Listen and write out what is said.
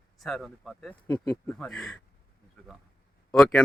Sir வந்து பார்த்து இந்த மாதிரி இருக்கோம். ஓகே.